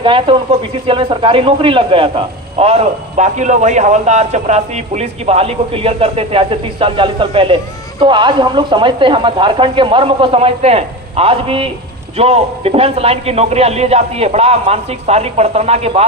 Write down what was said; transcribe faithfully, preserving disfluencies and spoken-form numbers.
गए थे, उनको बीसीसीएल में सरकारी नौकरी लग गया था और बाकी लोग वही हवलदार, चपरासी, पुलिस की बहाली को क्लियर करते थे आज से तीस साल चालीस साल पहले। तो आज हम लोग समझते हैं, हम झारखंड के मर्म को समझते हैं। आज भी जो डिफेंस लाइन की नौकरियां ली जाती है, बड़ा मानसिक शारीरिक प्रताड़ना के बाद।